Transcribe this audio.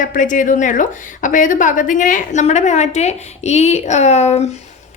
Apply ചെയ്തു എന്നേ ഉള്ളൂ. അപ്പോൾ ഏത് ഭാഗത്ത് ഇങ്ങനെ നമ്മുടെ മറ്റേ ഈ